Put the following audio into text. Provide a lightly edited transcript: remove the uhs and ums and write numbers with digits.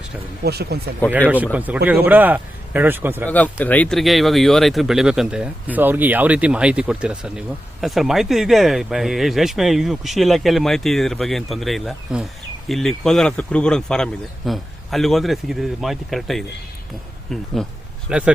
ಅಷ್ಟೇ ಅದನ್ನ. ವರ್ಷಕ್ಕೊಂದ್ಸಲ. 2 ವರ್ಷಕ್ಕೊಂದ್ಸಲ ಕೊಟ್ಟಿಗೆ ಗೊಬ್ಬರ, 2 ವರ್ಷಕ್ಕೊಂದ್ಸಲ. ಇವಾಗ ರೈತರಿಗೆ, ಇವಾಗ ಯುವ ರೈತರು ಬೆಳಿಬೇಕಂತೆ, ಸೊ ಅವ್ರಿಗೆ ಯಾವ ರೀತಿ ಮಾಹಿತಿ ಕೊಡ್ತೀರಾ ಸರ್ ನೀವು? ಅಲ್ಲ ಸರ್, ಮಾಹಿತಿ ಇದೆ. ರೇಷ್ಮೆ ಇದು ಕೃಷಿ ಇಲಾಖೆಯಲ್ಲಿ ಮಾಹಿತಿ ಇದೆ, ಇದ್ರ ಬಗ್ಗೆ ಏನು ತೊಂದರೆ ಇಲ್ಲ. ಇಲ್ಲಿ ಕೋಲಾರ ಹತ್ರ ಕುರುಬರ ಒಂದು ಫಾರಂ ಇದೆ. ಅಲ್ಲಿ ಹೋದ್ರೆ ಸಿಗಿದ್ರೆ ಮಾಹಿತಿ ಕರೆಕ್ಟಾಗಿದೆ. ಅಲ್ಲ ಸರ್.